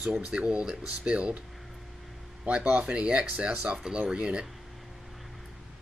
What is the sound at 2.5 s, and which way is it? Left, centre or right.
Speech, right.